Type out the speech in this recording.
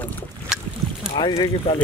아이 새끼 딸.